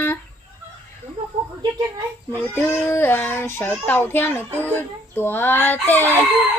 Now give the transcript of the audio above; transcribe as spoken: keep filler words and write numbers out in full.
Nữ tư sợ tàu theo nữ tư tua tê.